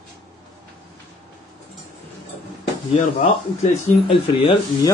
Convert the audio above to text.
هي 34,000 ريال.